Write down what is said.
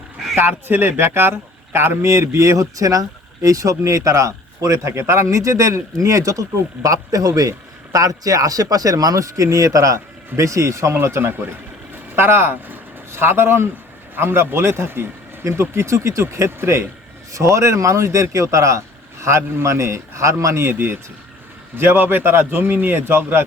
কার ছেলে বেকার, কার মেয়ের বিয়ে হচ্ছে না, এইসব নিয়ে তারা পড়ে থাকে। তারা নিজেদের নিয়ে যতটুকু ভাবতে হবে তার চেয়ে আশেপাশের মানুষকে নিয়ে তারা বেশি সমালোচনা করে। তারা সাধারণ আমরা বলে থাকি, কিন্তু কিছু কিছু ক্ষেত্রে শহরের মানুষদেরকেও তারা হার মানিয়ে দিয়েছে। যেভাবে তারা জমি নিয়ে ঝগড়া।